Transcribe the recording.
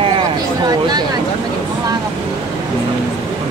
ปกติเวลาหน้างานจะมาอยู่ข้างล่างกับ อืม